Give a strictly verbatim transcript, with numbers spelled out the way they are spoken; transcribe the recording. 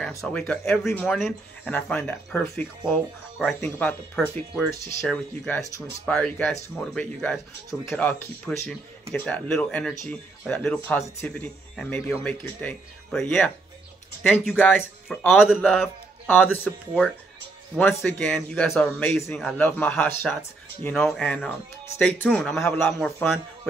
So I wake up every morning and I find that perfect quote, or I think about the perfect words to share with you guys, to inspire you guys, to motivate you guys, so we could all keep pushing and get that little energy or that little positivity, and maybe it'll make your day. But yeah, thank you guys for all the love, all the support. Once again, you guys are amazing. I love my hot shots, you know, and um, stay tuned. I'm gonna have a lot more fun with